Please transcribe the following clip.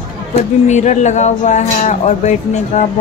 ऊपर भी मिरर लगा हुआ है और बैठने का।